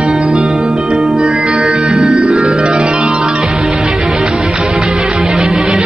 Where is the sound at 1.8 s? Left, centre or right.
Right.